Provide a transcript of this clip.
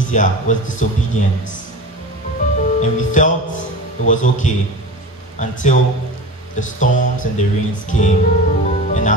Easier was disobedience. And we felt it was okay until the storms and the rains came and our